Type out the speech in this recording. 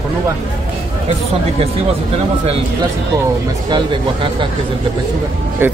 Con uva. Esos son digestivos y tenemos el clásico mezcal de Oaxaca, que es el de pechuga.